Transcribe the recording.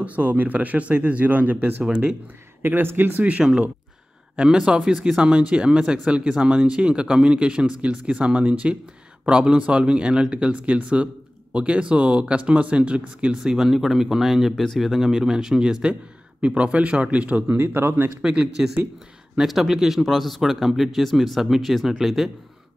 So మీరు freshers అయితే 0 అని చెప్పేసి ఇవ్వండి. ఇక్కడ స్కిల్స్ విషయంలో ఎంఎస్ ఆఫీస్కి సంబంధించి, ఎంఎస్ ఎక్సెల్కి సంబంధించి, ఇంకా కమ్యూనికేషన్ స్కిల్స్కి సంబంధించి, problem solving, analytical skills, okay, so customer centric skills ఇవన్నీ కూడా మీకు ఉన్నాయని చెప్పేసి ఈ విధంగా మీరు మెన్షన్ చేస్తే మీ profile short list అవుతుంది. తర్వాత నెక్స్ట్ పై క్లిక్ చేసి next application process కూడా కంప్లీట్ చేసి మీరు సబ్మిట్ చేసినట్లయితే.